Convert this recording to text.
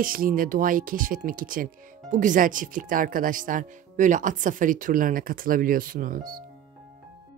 Eşliğinde doğayı keşfetmek için bu güzel çiftlikte arkadaşlar böyle at safari turlarına katılabiliyorsunuz.